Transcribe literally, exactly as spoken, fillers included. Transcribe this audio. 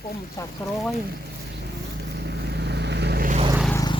อมตะกร้อย.